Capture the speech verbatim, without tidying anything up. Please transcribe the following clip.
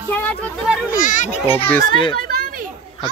Obviously.